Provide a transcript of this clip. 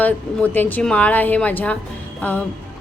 मोत्यांची माळ आहे माझ्या.